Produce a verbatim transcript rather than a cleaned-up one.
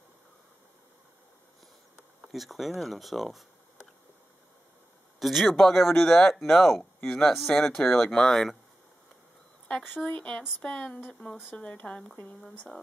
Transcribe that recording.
He's cleaning himself. Did your bug ever do that? No. He's not sanitary like mine. Actually, ants spend most of their time cleaning themselves.